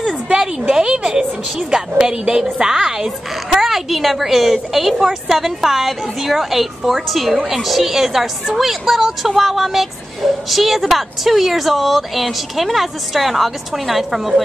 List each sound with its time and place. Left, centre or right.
0.3 s a sound: centre
2.0 s a woman's voice: right
3.6 s a woman's voice: centre